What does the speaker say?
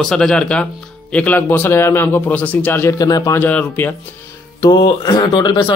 62,000 का। 1,62,000 में हमको processing charge add करना है 5,000 रुपया, तो टोटल पैसा।